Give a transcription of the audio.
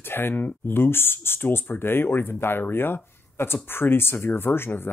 10 loose stools per day or even diarrhea, that's a pretty severe version of that.